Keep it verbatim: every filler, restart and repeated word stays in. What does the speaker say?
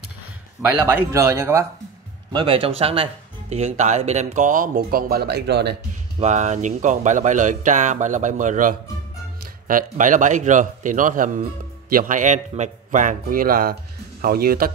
bảy ba bảy ích rờ nha các bác, mới về trong sáng nay. Thì hiện tại bên em có một con bảy ba bảy ích rờ này và những con bảy ba bảy L Extra, bảy ba bảy em rờ. bảy ba bảy ích rờ thì nó thành dòng hai N mạch vàng cũng như là hầu như tất.